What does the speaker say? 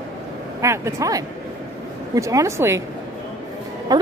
at the time, which honestly, I